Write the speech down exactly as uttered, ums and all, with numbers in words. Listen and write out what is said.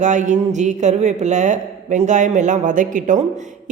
இஞ்சி, கருவேப்பிலை, வெங்காயம் எல்லாம் வதக்கிட்டோம்.